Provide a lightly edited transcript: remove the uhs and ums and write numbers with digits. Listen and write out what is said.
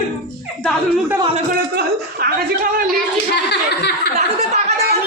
দাদুর মুখটা ভালো করে তোল, আকাশি কালার। দাদুকে টাকা।